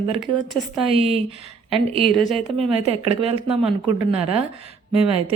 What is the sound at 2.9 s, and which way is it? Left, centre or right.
A woman's voice, centre.